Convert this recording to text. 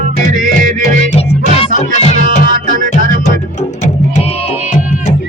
देवी, बोल सत्य सनातन धर्म।